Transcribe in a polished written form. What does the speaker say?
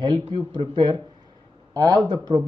Help you prepare all the